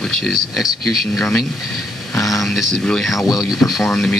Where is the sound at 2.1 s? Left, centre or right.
Left.